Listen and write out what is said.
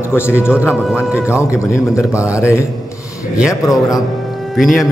को श्री जोधराम भगवान के गांव के बनीन मंदिर पर आ रहे हैं। यह प्रोग्राम पीनिया।